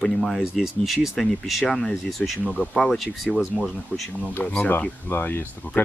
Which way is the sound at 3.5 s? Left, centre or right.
Centre.